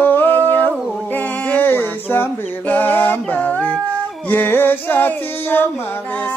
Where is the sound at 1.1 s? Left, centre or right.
Left.